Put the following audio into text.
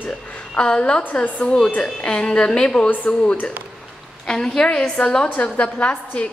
Lotus wood and maples wood. And here is a lot of the plastic.